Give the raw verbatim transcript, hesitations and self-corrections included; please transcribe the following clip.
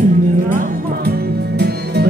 Роман.